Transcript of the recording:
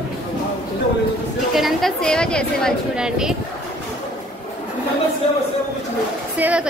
ఇక్కడంతా సేవ చేసేవాళ్ళు చూడండి, సేవకు.